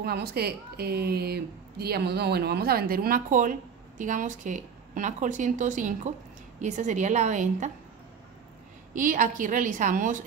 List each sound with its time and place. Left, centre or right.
0.0 s a woman's voice: right
8.9 s a woman's voice: right